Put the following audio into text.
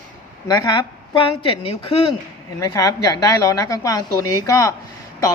นะครับ กว้าง 7 นิ้วครึ่งเห็นไหมครับ อยากได้ล้อหน้ากว้างๆตัวนี้ก็ต่อ